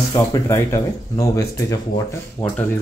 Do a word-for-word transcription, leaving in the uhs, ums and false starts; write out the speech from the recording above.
Stop it right away. No wastage of water. Water is